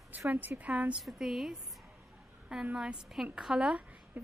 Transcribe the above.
£20 for these, and a nice pink colour.